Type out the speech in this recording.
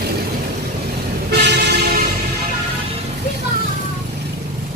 (no speech)